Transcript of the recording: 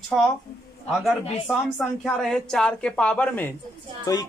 6। अगर विषम संख्या रहे 4 के पावर में तो।